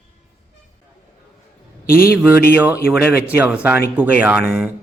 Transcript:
ഈ വീഡിയോ ഇവിടെ വെച്ച് അവസാനിക്കുകയാണ്.